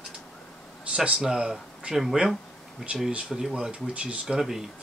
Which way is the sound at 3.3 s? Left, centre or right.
Centre.